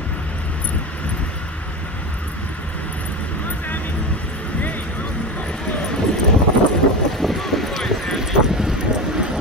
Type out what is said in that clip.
Come on, Sammy. There you go. Good boy. Good boy, Sammy.